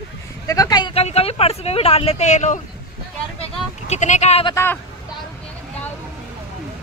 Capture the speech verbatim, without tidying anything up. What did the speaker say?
देखो कहीं कभी कभी पर्स में भी डाल लेते हैं ये लोग। क्या रुपए का? कितने का है बता?